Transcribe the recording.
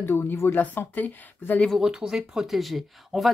Au niveau de la santé, vous allez vous retrouver protégé. On va